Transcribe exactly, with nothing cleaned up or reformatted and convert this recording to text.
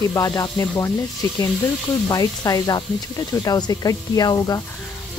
के बाद आपने बोनलेस चिकन बिल्कुल बाइट साइज़ आपने छोटा छोटा उसे कट किया होगा।